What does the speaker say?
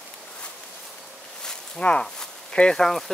が計算す